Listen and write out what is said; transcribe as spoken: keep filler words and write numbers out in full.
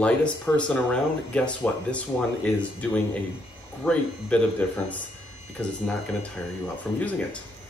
Lightest person around, guess what? This one is doing a great bit of difference because it's not gonna tire you out from using it.